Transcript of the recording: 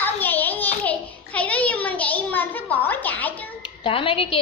Ông già dạy nhan thì nếu như mình vậy mình sẽ bỏ chạy chứ. Trả mấy cái kia.